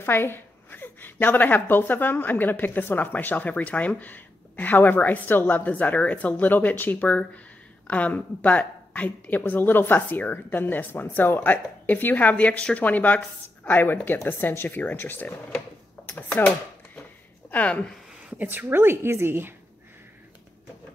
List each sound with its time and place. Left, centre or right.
0.0 s a woman's voice: left; by 17.9 s centre
18.4 s a woman's voice: right